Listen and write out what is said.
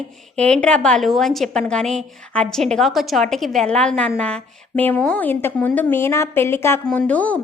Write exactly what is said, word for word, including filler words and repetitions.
ఏంట్రా బాలు అని చెప్పాను. కానీ అర్జెంటుగా ఒక చోటకి వెళ్ళాలి నాన్న, మేము ఇంతకుముందు మీనా పెళ్ళి కాకముందు.